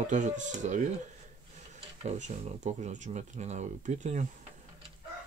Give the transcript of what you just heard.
Teže da se zavije. Evo još jednom da vam pokažem, znači metalni navoj u pitanju.